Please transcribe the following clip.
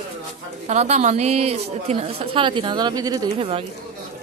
Tara damani 3500 bidire de pebagi.